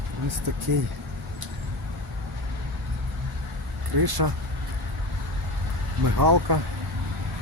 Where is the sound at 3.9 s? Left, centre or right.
Right.